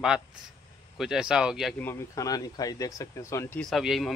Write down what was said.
बात कुछ ऐसा हो गया कि मम्मी खाना नहीं खाई। देख सकते हैं सोंठी सब यही मम्मी।